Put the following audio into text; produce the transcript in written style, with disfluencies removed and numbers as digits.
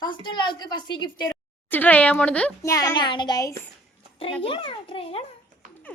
First ഉള്ള ആൾക്ക് first gift. Try ചെയ്യാൻ പോണത് ഞാനാണ് ഗൈസ്.